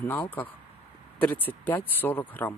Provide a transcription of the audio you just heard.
Сигналках 35-40 грам.